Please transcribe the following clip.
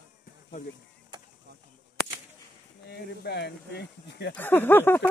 मेरी बहन की।